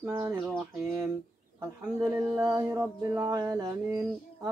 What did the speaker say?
الرحمن الرحيم. الحمد لله رب العالمين.